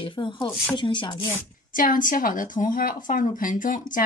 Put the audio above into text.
水分后切成小粒。将切好的茼蒿放入盆中，加。